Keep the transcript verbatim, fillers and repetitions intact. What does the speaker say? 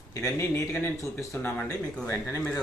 ఇవన్నీ నీట్గా నేను చూపిస్తున్నామండి. మీకు వెంటనే మీరు.